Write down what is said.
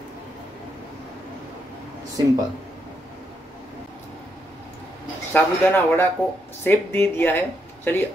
Simple साबूदाना वड़ा को shape दे दिया है। चलिए।